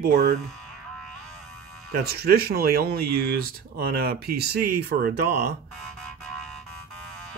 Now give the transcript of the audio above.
Keyboard that's traditionally only used on a PC for a DAW.